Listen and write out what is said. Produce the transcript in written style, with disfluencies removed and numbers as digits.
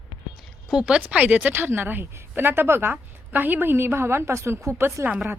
खूपच फायद्याचं ठरणार आहे. पण आता बघा, काही बहिणी भावांपासून खूपच लांब राहतात.